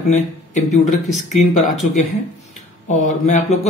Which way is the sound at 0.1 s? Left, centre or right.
Left.